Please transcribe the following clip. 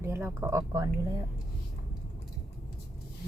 เดี๋ยวเราก็ออกก่อนอยู่แล้ว